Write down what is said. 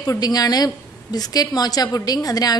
പുഡിംഗാണ് biscuit മോച്ച pudding. അതിനാ.